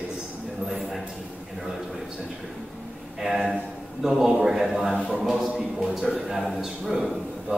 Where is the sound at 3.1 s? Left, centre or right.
Centre.